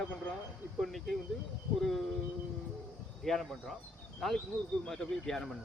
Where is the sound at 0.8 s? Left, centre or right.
Centre.